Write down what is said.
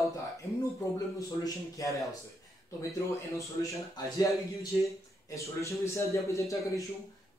આવતા એમનું પ્રોબ્લેમનું સોલ્યુશન ક્યારે આવશે? તો મિત્રો, એનું સોલ્યુશન આજે આવી ગયું છે. એ સોલ્યુશન વિશે આજે આપણે ચર્ચા કરીશું.